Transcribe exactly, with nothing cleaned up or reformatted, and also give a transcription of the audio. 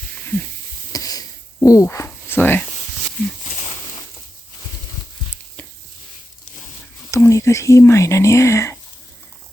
อู้สวย ตรงนี้ก็ที่ใหม่นะเนี่ย